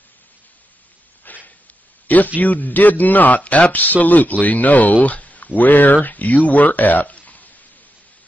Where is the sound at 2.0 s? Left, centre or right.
Left.